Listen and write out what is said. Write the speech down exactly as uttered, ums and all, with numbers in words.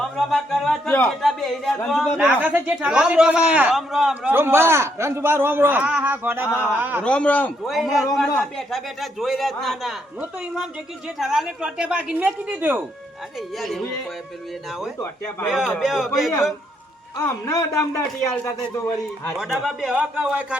રામ રામ કરવા તો બેટા બેહી રહ્યા છો. લાગે છે જેઠાલાલ. રોમ રોમ. રામ રામ રામ. રોમ ભા, રંજુભા, રોમ રોમ. હા હા ગોડા બા. રોમ રોમ. જોઈ રહ્યા છો પાછા બેઠા બેઠા જોઈ રહ્યા છો નાના. હું તો ઈમામ જે કે જેઠાલાલને ટોટે ભાગીને મેકી દીધો. અરે યાર એવું કોઈ પેલું એ ના હોય. ટોટે બેહો, બેહો, બેહો. અમને દામદાટી આલતા તે તો વળી. ગોડાબા બેહો કે હોય.